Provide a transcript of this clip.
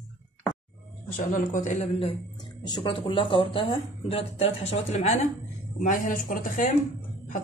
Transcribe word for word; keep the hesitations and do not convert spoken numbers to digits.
ما شاء الله لا قوة الا بالله. الشوكولاتة كلها كورتها، دولت الثلاث حشوات اللي معانا، ومعايا هنا شوكولاتة خام.